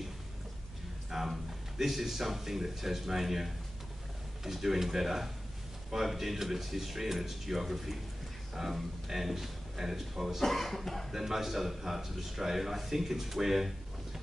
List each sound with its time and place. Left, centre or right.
1.1 s a man's voice: centre
11.1 s a man's voice: centre